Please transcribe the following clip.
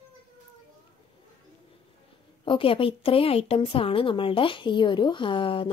okay, അപ്പോൾ ഇത്രയും ഐറ്റംസാണ് നമ്മളുടെ ഈ ഒരു